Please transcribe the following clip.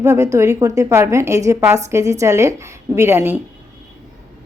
ভাবে তৈরি করতে পারবেন এই যে 5 কেজি চালের বিরিয়ানি।